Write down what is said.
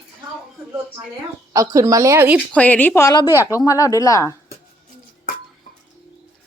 เอาขึ้นรถมาแล้ว เอาขึ้นมาแล้วอีข่อยเห็นอีพอเราแบกลงมาแล้วเด้อล่ะ